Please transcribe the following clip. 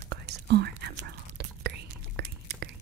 Turquoise or emerald green, green, green.